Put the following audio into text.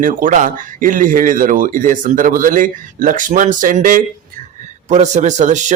ಕೂಡ ಇಲ್ಲಿ ಹೇಳಿದರು. ಇದೇ ಸಂದರ್ಭದಲ್ಲಿ ಲಕ್ಷ್ಮಣ್ ಸೆಂಡೆ, ಪುರಸಭೆ ಸದಸ್ಯ.